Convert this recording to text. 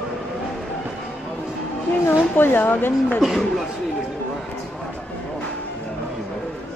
Yun o, pula. Ganda din.